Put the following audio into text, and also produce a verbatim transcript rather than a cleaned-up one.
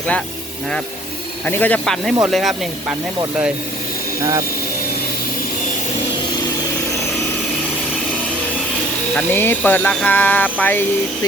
แล้วนะครับ อันนี้ก็จะปั่นให้หมดเลยครับนี่ปั่นให้หมดเลย นะครับ คันนี้เปิดราคาไป